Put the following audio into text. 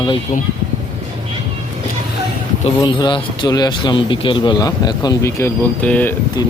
আলাইকুম। তো বন্ধুরা, চলে আসলাম বিকেলবেলা। এখন বিকেল বলতে 3।